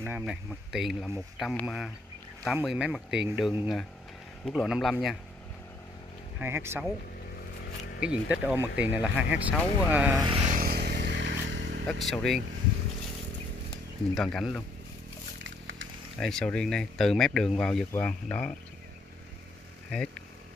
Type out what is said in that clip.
Nam này, mặt tiền là 180 m mặt tiền đường quốc lộ 55 nha. 2h6. Cái diện tích ôm mặt tiền này là 2h6, đất sầu riêng. Nhìn toàn cảnh luôn. Đây sầu riêng đây, từ mép đường vào giật vào đó hết.